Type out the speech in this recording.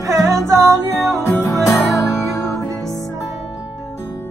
Depends on you, whatever you decide to do.